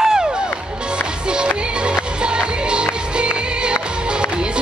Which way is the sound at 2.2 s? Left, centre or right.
Right.